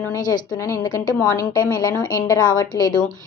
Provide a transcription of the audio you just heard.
చేస్తున్నాను, ఎందుకంటే morning time ఎలానో ఎండ రావట్లేదు.